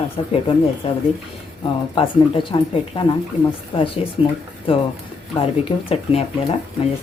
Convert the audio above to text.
असं फेटून घ्यायचं. अगदी 5 मिनटं छान फेटला ना की मस्त अशी स्मूथ बार्बिक्यू चटणी आपल्याला म्हणजे.